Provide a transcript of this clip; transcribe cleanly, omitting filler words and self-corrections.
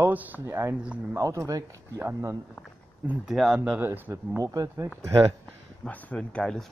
Aus. Die einen sind mit dem Auto weg, die anderen, der andere ist mit dem Moped weg. Was für ein geiles